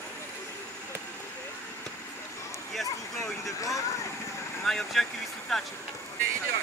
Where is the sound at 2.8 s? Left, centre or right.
Left.